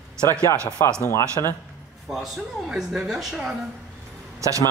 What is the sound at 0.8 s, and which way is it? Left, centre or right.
Speech, left.